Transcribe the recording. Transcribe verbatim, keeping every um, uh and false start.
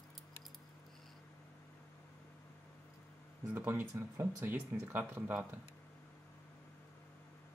Из дополнительных функций есть индикатор даты.